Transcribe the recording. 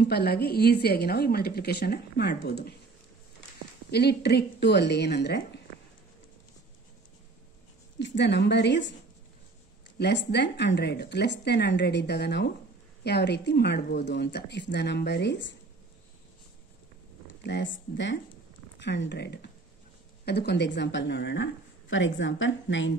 Simple ಆಗಿ ಈಸಿಯಾಗಿ ನಾವು ಈ ಮಲ್ಟಿಪ್ಲಿಕೇಶನ್ ಮಾಡ್ಬೋದು. ಇಲ್ಲಿ ಟ್ರಿಕ್ 2 ಅಲ್ಲಿ ಏನಂದರೆ, if the number is less than 100, less than 100 ಇದ್ದಾಗ ನಾವು ಯಾವ ರೀತಿ ಮಾಡ್ಬೋದು ಅಂತ. If the number is less than 100, ಅದಕ್ಕೊಂದು ಎಕ್ಸಾಂಪಲ್ ನೋಡೋಣ. For example 9.